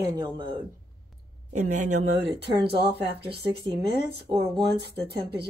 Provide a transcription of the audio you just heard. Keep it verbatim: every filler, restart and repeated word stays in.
Manual mode. In manual mode, it turns off after sixty minutes or once the temperature